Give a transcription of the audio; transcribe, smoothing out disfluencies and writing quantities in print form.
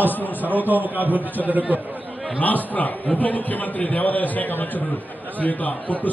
రాష్ట్రం సర్వతోముఖాభివృద్ధి చెందడం రాష్ట్ర ఉప ముఖ్యమంత్రి దేవాదాయ శాఖ మంత్రులు శ్రీయుత కొట్టు.